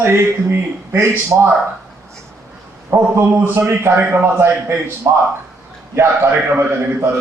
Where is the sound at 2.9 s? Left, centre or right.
Right.